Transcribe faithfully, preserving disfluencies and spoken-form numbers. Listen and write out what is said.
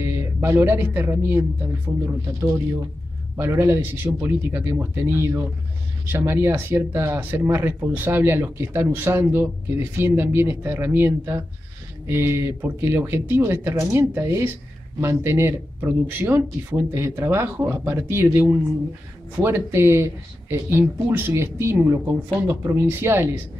Eh, valorar esta herramienta del fondo rotatorio, valorar la decisión política que hemos tenido, llamaría a cierta a ser más responsable a los que están usando, que defiendan bien esta herramienta, eh, porque el objetivo de esta herramienta es mantener producción y fuentes de trabajo a partir de un fuerte eh, impulso y estímulo con fondos provinciales.